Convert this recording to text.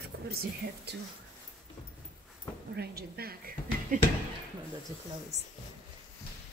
Of course, you have to arrange it back in order to close.